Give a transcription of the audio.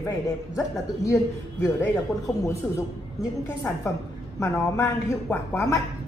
Vẻ đẹp rất là tự nhiên, vì ở đây là Quân không muốn sử dụng những cái sản phẩm mà nó mang hiệu quả quá mạnh.